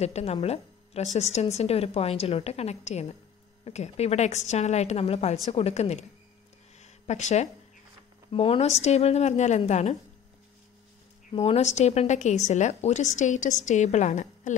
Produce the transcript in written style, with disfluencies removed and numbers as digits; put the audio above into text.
നമ്മൾ റെസിസ്റ്റൻസിന്റെ ഒരു പോയിന്റിലോട്ട് കണക്ട് ചെയ്യുന്നത്. ഓക്കെ, അപ്പോൾ ഇവിടെ എക്സ്റ്റേണലായിട്ട് നമ്മൾ പൾസ് കൊടുക്കുന്നില്ല. പക്ഷേ മോണോസ്റ്റേബിൾ എന്ന് പറഞ്ഞാൽ എന്താണ്? മോണോസ്റ്റേബിളിന്റെ കേസിൽ ഒരു സ്റ്റേറ്റ് സ്റ്റേബിളാണ് അല്ലേ?